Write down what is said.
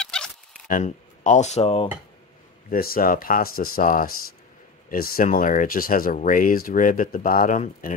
And also, this pasta sauce is similar. It just has a raised rib at the bottom, and